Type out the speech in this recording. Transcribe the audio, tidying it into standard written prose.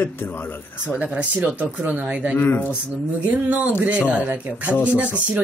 っていうのがあるわけだ。そう、だから白と黒の間にも、その無限のグレーがあるわけよ。限りなく白。